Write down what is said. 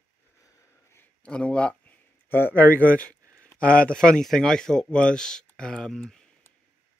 And all that. But very good. The funny thing I thought was,